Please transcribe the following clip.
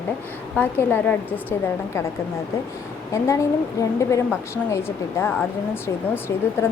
ബാക്കി എല്ലാവരും അഡ്ജസ്റ്റ് ചെയ്താണ് കിടക്കുന്നത്. എന്താണെങ്കിലും രണ്ടുപേരും ഭക്ഷണം കഴിച്ചിട്ടില്ല, അർജുനും ശ്രീതുവും. ശ്രീതു ഇത്ര.